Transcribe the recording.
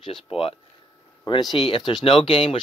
Just bought. We're going to see if there's no game, which